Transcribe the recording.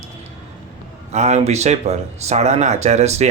આ વિષય પર શાળાના આચાર્ય શ્રી.